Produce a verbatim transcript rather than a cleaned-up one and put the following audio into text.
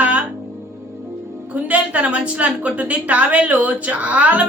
కుందేలు తన మనసులో అనుకుంటుంది, తాబేలు చాలా.